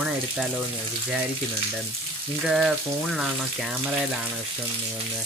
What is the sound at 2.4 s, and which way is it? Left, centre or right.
Frying, centre.